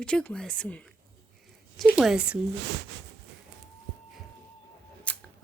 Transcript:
Çok masum. Çok masum.